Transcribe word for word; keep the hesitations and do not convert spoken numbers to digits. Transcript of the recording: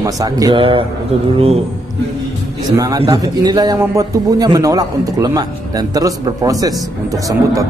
Rumah sakit. Udah, itu dulu. Semangat David inilah yang membuat tubuhnya menolak untuk lemah dan terus berproses untuk sembuh total.